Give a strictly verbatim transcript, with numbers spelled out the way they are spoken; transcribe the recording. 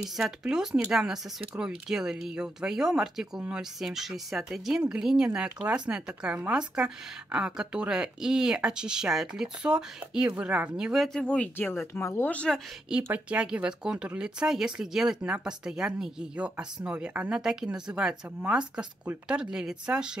шестьдесят плюс. Недавно со свекровью делали ее вдвоем. Артикул ноль семь шестьдесят один. Глиняная классная такая маска, а, которая и очищает лицо, и выравнивает его, и делает моложе, и подтягивает контур лица, если делать на постоянной ее основе. Она так и называется маска-скульптор для лица.